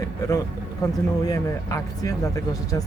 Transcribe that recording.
Kontynuujemy akcję, dlatego że często